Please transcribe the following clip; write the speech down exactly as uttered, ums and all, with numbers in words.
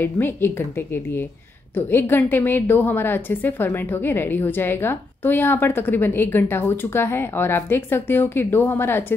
में एक घंटे के लिए। तो एक घंटे में डो हमारा अच्छे से फर्मेंट होके रेडी हो जाएगा। तो यहाँ पर तकरीबन एक घंटा हो चुका है और आप देख सकते हो कि डो हमारा अच्छे।